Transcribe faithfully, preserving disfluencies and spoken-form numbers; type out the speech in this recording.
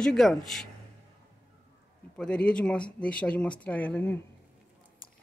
Gigante. Não poderia de deixar de mostrar ela, né?